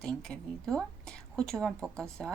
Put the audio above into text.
Коротеньке відео. Хочу вам показати.